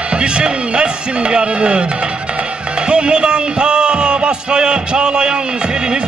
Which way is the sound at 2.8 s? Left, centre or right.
Right.